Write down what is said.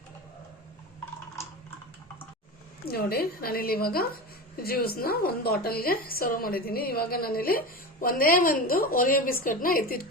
ನೋಡಿ, ನಾನಿಲ್ಲಿ ಇವಾಗ ಜ್ಯೂಸ್ನ ಒಂದು ಬಾಟಲ್ಗೆ ಸರ್ವ್ ಮಾಡಿದ್ದೀನಿ. ಇವಾಗ ನಾನಿಲ್ಲಿ ಒಂದೇ ಒಂದು ಓರಿಯೋ ಬಿಸ್ಕೆಟ್ನ ಎತ್ತಿಟ್.